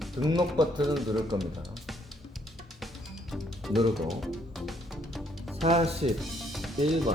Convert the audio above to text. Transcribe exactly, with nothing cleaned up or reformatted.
등록 버튼을 누를 겁니다. 누르고 사십일 번.